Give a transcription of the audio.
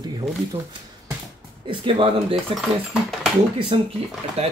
होगी। तो इसके बाद हम देख सकते हैं इसकी दो किस्म की।